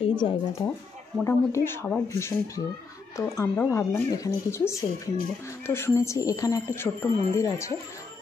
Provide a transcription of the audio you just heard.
এই জায়গাটা মোটামুটি সবার ভীষণ প্রিয়। তো আমরাও ভাবলাম এখানে কিছু সেলফি নেব। তো শুনেছি এখানে একটা ছোট্ট মন্দির আছে।